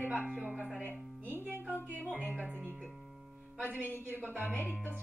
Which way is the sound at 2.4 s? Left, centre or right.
Right.